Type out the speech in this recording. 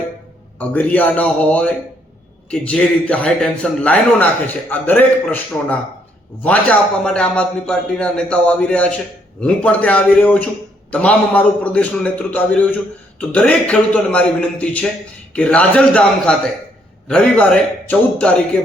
અગરિયાના હોય કે જે રીતે હાઈ ટેન્શન લાઈનો નાખે છે, આ દરેક પ્રશ્નોના વાચા આપવા માટે આમ આદમી પાર્ટીના નેતાઓ આવી રહ્યા છે. હું પણ ત્યાં આવી રહ્યો છું, તમામ અમારું પ્રદેશનું નેતૃત્વ આવી રહ્યું છું. તો દરેક ખેડૂતોને મારી વિનંતી છે કે રાજલધામ ખાતે રવિવારે 14 તારીખે.